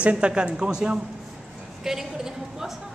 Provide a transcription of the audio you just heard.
Presenta Karen, ¿cómo se llama? Karen Cornejo Pozo.